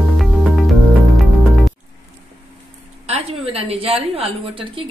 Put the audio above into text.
आज मैं बनाने जा रही हूँ आलू मटर की।